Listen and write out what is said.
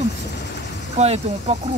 Поэтому по кругу.